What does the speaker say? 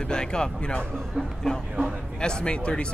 They'd be like, oh, estimate 30